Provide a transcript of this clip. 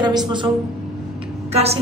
Ahora mismo son casi